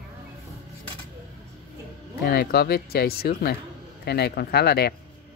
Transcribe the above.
Cây này có vết chảy xước này, cây này còn khá là đẹp.